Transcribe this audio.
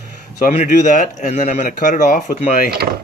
So I'm going to do that, and then I'm going to cut it off with my